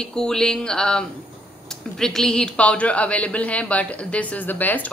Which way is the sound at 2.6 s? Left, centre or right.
Left.